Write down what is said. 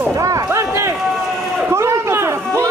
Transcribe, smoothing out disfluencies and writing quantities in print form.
Tak! Bartek! Kolano teraz!